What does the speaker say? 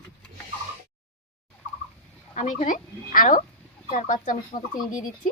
আমি এখানে আরও 4-5 চামচ মতো চিনি দিয়ে দিচ্ছি।